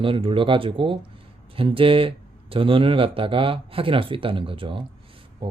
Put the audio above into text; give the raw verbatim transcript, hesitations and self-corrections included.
눌러 가지고 현재 전원을 갖다가 확인할 수 있다는 거죠. 뭐.